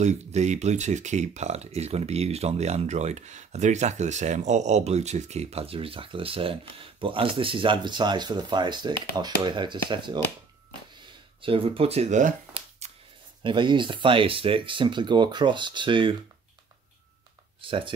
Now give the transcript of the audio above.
The Bluetooth keypad is going to be used on the Android. And they're exactly the same. All Bluetooth keypads are exactly the same. But as this is advertised for the Firestick, I'll show you how to set it up. So if we put it there, and if I use the Firestick, simply go across to settings.